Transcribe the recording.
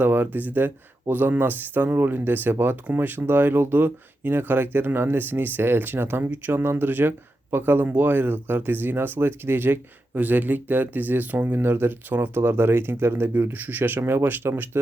Da var. Dizide Ozan'ın asistanı rolünde Sebahat Kumaş'ın dahil olduğu, yine karakterin annesini ise Elçin Atamgüç canlandıracak. Bakalım bu ayrılıklar diziyi nasıl etkileyecek? Özellikle dizi son günlerde, son haftalarda reytinglerinde bir düşüş yaşamaya başlamıştı.